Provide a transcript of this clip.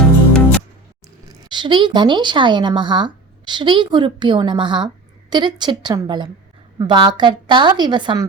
ஸ்ரீ கணேசாய நமஹா. ஸ்ரீ குருப்பியோ நமஹா. திருச்சிற்றம்பலம். வாகர்த்தா விவசம்.